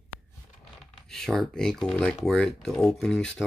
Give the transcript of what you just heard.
Sharp ankle, like where the opening starts.